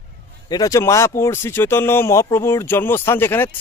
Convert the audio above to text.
এটা হচ্ছে মায়াপুর শ্রী চৈতন্য মহাপ্রভুর জন্মস্থান যেখানে।